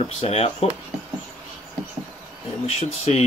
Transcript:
100% output, and we should see